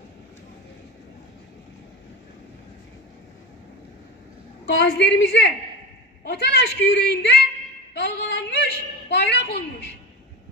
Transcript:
Gazilerimize vatan aşkı yüreğinde dalgalanmış bayrak olmuş.